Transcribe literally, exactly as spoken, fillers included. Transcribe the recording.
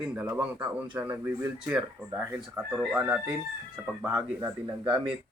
Dalawang taon siya nagwi-wheelchair. So dahil sa katuruan natin, sa pagbahagi natin ng gamit,